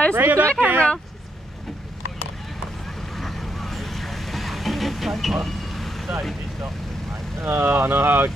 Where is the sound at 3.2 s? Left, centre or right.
Centre.